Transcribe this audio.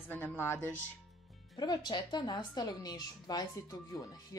Mladeži. Prva četa nastala je u Nišu 20. juna.